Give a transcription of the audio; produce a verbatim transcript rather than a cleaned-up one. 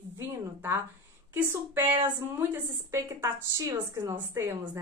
Divino, tá? Que supera as muitas expectativas que nós temos, né?